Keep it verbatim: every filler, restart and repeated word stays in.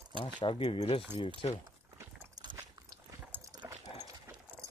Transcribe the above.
Gosh, I'll give you this view too.